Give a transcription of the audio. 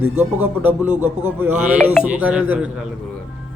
గొప్ప గొప్ప డబ్బులు, గొప్ప గొప్ప వ్యవహారాలు, శుభకార్యాలు జరుగుతాయి. గురుగారు.